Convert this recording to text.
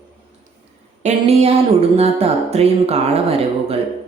എണ്ണിയാലൊടുങ്ങാത്ത അത്രയും കാളവരവുകൾ.